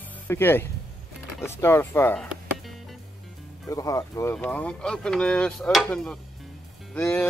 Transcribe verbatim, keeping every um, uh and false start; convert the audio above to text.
Okay, let's start a fire. Put a hot glove on. Open this, open the, this.